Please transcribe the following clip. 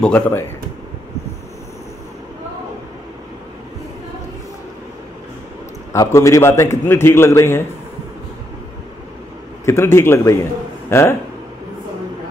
भुगत रहे हैं। आपको मेरी बातें कितनी ठीक लग रही हैं, कितनी ठीक लग रही हैं, हैं?